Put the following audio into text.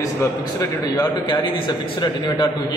This fixed, you have to carry this fixed attenuator to.